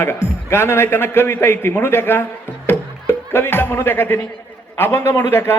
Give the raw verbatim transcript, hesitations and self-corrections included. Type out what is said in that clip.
गाणं नाही, त्यांना कविता येते. म्हणू द्या का कविता? म्हणू द्या का त्यांनी? अभंग म्हणू द्या का?